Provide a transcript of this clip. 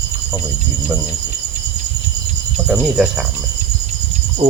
เขาไปยืนเบิ่งจังซี่ มันก็มีแต่สาม โอ